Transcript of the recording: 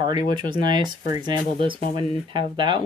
Party, which was nice. For example, this one wouldn't have that.